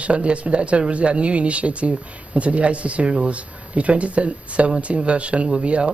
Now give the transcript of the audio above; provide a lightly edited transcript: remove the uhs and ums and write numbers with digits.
The expedited rules, a new initiative into the ICC rules. The 2017 version will be out.